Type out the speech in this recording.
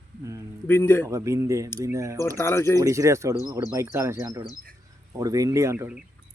బిందె, ఒక బిందె, ఒకటి తాళం చేయి, ఒకడు ఇసిరేస్తాడు, ఒకడు బైక్ తాళం చేయి అంటాడు, ఒకడు వెండి అంటాడు.